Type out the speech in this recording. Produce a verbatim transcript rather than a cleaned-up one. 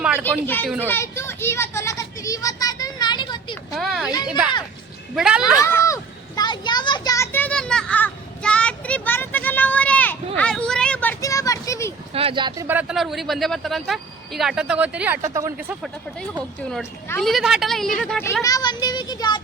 ಮಾಡ್ಕೊಂಡ್ ಬಿಟ್ಟಿವ್ ನೋಡಿ. ಆಯ್ತು, ಇವತ್ತು ಹೊಲಕತ್ತೀವಿ, ಇವತ್ತಾಯ್ತು, ನಾಳೆಗೆ ಹೋಗ್ತೀವಿ. ಹಾ, ಇ- ಬ- ಬಿಡಲ್ಲ. ನಾವು ಯಾವ ಜಾತ್ರೆ ಅದ, ಆ ಜಾತ್ರೆ ಬರತಕ ನಾವ್ರೆ ಆ ಊರಾಗೆ ಬರ್ತೀವ ಬರ್ತೀವಿ. ಹಾ, ಜಾತ್ರೆ ಬರತ್ತನ ಅವ್ರ ಊರಿಗೆ ಬಂದೇ ಬರ್ತಾರಂತ. ಈಗ ಆಟೋ ತಗೋತೀರಿ, ಆಟೋ ತಗೊಂಡ್ ಕೆಸ ಫಟ ಫಟ ಈಗ ಹೋಗ್ತೀವಿ ನೋಡಿ. ಇಲ್ಲಿದೆ ದಾಟಲ್ಲ, ಇಲ್ಲಿದೆ ದಾಟಲ್ಲ. ನಾವ್ ಒಂದಿವಿಗೆ ಜಾತ್ರೆ.